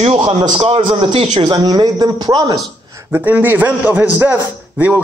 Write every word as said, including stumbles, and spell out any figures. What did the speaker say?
And the scholars and the teachers, and he made them promise that in the event of his death, they will